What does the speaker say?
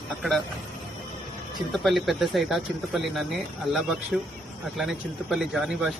అక్కడ చింతపల్లి పెద్ద సైత, చింతపల్లి నన్నే, అల్లాబక్షు, అట్లానే చింతపల్లి జానీ బాషా.